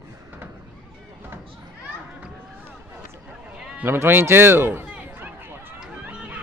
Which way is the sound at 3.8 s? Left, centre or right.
Right.